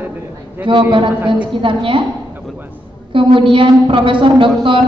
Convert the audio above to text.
Jawa Barat dan sekitarnya. Kemudian Profesor Dr.